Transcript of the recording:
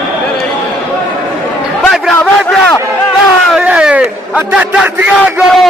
Vai Fra, vai Fra! Vai! Attento al triangolo!